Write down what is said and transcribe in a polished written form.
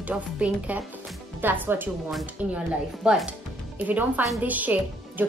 Of pink है, that's what you want in your life. But if you don't find this shade, जो